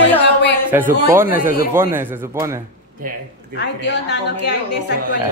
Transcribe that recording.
Se supone, se supone, se supone. Ay, Dios, nano, que hay desactualizado.